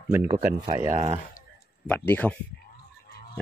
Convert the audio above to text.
Mình có cần phải vặt đi không?